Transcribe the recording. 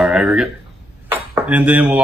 Our aggregate. And then we'll